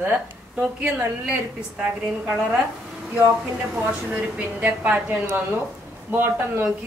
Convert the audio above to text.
നോക്കിയ നല്ലൊരു പിസ്ത green colour, യോക്കിന്റെ portion ഒരു പിൻഡക് pattern വന്നു. ബോട്ടം നോക്കി.